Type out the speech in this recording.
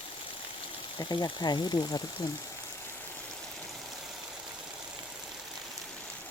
แต่ก็อยากถ่ายให้ดูค่ะทุกคน